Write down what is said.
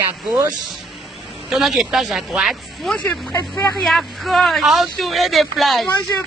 À gauche, tonaki plage à droite. Moi, je préfère ya gauche. Entouré des plages. Moi, je.